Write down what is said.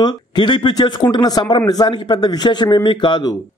TDP చేసుకుంటున్న సంబరం నిజానికి పెద్ద విశేషమేమీ కాదు.